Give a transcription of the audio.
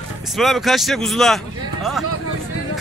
İsmail abi kaç lira kuzula?